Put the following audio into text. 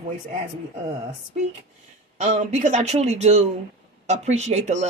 Voice as we speak, because I truly do appreciate the love.